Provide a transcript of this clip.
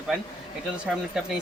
পারেন। এটা হলো সামনেরটা আপনি।